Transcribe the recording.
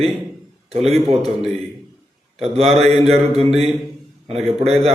తొలగిపోతుంది. తద్వారా ఏం జరుగుతుంది? మనకు ఎప్పుడైతే